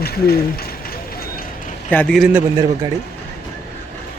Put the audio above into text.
Mostly ಯಾದಗಿರಿಯಿಂದ ಬಂದಿರ್ಬೇಕು ಗಾಡಿ.